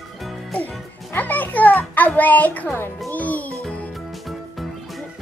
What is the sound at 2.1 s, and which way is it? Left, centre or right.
Speech, left.